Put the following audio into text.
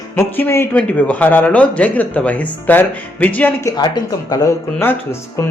ముఖ్యమైనటువంటి వ్యవహారాలలో జాగ్రత్త వహిస్తారు. విజయానికి ఆటంకం కలగకుండా చూసుకుంటారు.